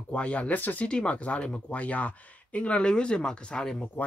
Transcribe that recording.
Maguire Leicester City မှာကစားတဲ့ Maguire အင်္ဂလန်လက်ရွေးစင်မှာကစားတဲ့ Maguire။